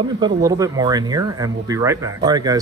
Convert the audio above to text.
Let me put a little bit more in here and we'll be right back. All right, guys.